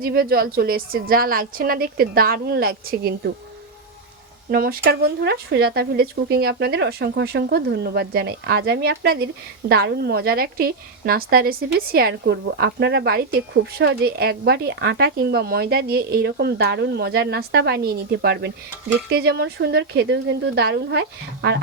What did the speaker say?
জিভে জল চলে এসছে, যা লাগছে না দেখতে, দারুণ লাগছে কিন্তু। নমস্কার বন্ধুরা, সুজাতা ভিলেজ কুকিংয়ে আপনাদের অসংখ্য অসংখ্য ধন্যবাদ জানাই। আজ আমি আপনাদের দারুণ মজার একটি নাস্তা রেসিপি শেয়ার করব। আপনারা বাড়িতে খুব সহজে এক বাটি আটা কিংবা ময়দা দিয়ে এইরকম দারুণ মজার নাস্তা বানিয়ে নিতে পারবেন। দেখতে যেমন সুন্দর, খেতেও কিন্তু দারুণ হয়। আর